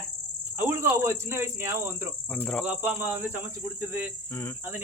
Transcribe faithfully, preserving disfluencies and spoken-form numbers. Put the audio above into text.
அவளுக்கும் அவ சின்ன வயசு ஞாபகம் வந்துரும். வந்துடும். அவங்க அப்பா அம்மா வந்து சமைச்சு கொடுத்தது. ம். அந்த.